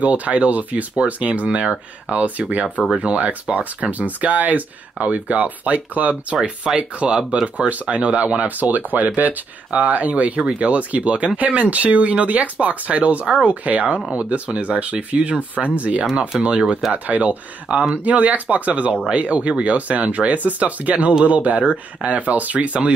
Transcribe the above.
Titles, a few sports games in there. Let's see what we have for original Xbox. Crimson Skies. We've got Fight Club, but of course I know that one. I've sold it quite a bit. Anyway, here we go. Let's keep looking. Hitman 2, you know, the Xbox titles are okay. I don't know what this one is actually. Fuzion Frenzy. I'm not familiar with that title. You know, the Xbox stuff is all right. Oh, here we go. San Andreas. This stuff's getting a little better. NFL Street. Some of these